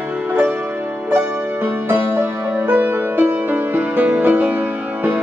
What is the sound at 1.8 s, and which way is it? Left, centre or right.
Music, right.